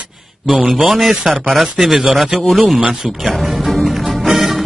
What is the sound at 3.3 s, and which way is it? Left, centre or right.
Music, centre.